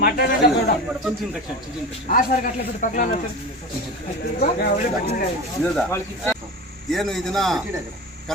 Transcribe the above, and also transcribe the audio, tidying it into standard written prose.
ಏನು ಈ ದಿನ.